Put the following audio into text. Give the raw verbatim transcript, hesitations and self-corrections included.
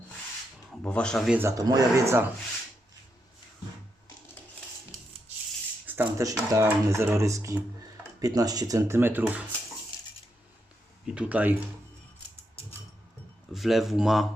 Bo wasza wiedza to moja wiedza. Stan też idealny, zero ryski, piętnaście centymetrów. I tutaj wlewu ma.